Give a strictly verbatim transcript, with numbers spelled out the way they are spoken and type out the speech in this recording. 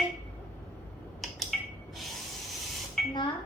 하나.